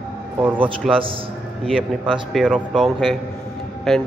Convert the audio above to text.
और watch glass. ये अपने पास पेयर ऑफ टोंग है। एंड।